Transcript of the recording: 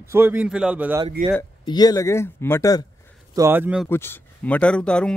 Soybean फिलहाल बाजार गया है। ये लगे मटर, तो आज मैं कुछ मटर उतारूंगा।